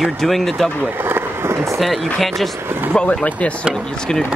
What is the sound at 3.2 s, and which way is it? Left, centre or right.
Speech, left.